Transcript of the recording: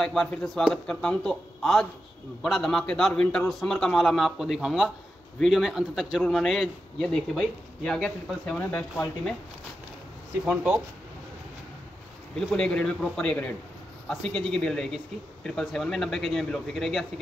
एक बार फिर से स्वागत करता हूं। तो आज बड़ा धमाकेदार विंटर और समर का माला मैं आपको दिखाऊंगा, वीडियो में अंत तक जरूर बने। ये देखिए भाई, ये आ गया 777 है, बेस्ट क्वालिटी में सिफोन टॉप, बिल्कुल ए ग्रेड में, proper A grade. 80 KG की बेल रहेगी इसकी, 777 में 90 केजी में बिलो फिक रहेगी, 80।